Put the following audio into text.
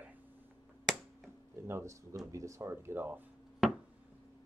Didn't know this was going to be this hard to get off.